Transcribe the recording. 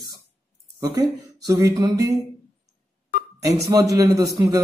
Okay, so వీటి నుండి Young's module అనేది వస్తుంది కదా.